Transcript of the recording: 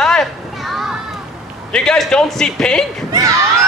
No. You guys don't see pink? No.